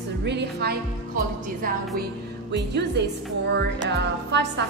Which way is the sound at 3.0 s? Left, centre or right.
Right.